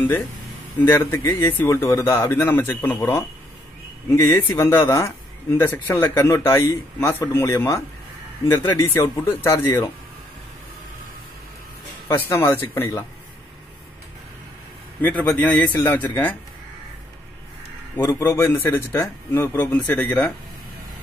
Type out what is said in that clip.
வந்து இந்த இடத்துக்கு ஏசி வோல்ட் வருதா அப்படின்னு தான் நம்ம செக் பண்ண போகிறோம். இங்கே ஏசி வந்தால் தான் இந்த செக்ஷனில் கன்வெர்ட் ஆகி மாஸ்பெட் மூலியமாக இந்த இடத்துல DC output charge ஏறும். ஃபர்ஸ்ட் நம்ம அதை செக் பண்ணிக்கலாம். மீட்டர் பார்த்தீங்கன்னா ஏசியில் தான் வச்சுருக்கேன். ஒரு ப்ரோபை இந்த சைடு வச்சுட்டேன், இன்னொரு ப்ரோப் இந்த சைடு வைக்கிறேன்.